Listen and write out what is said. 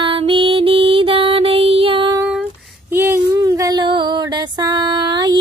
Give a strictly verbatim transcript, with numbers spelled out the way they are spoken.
நீதானையா எங்களோட சாயி.